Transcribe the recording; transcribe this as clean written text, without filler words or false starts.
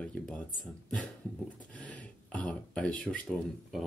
ебаться. Вот. А еще что он